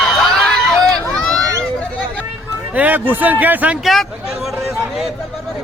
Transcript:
ए, घुसून खेळ संकेत.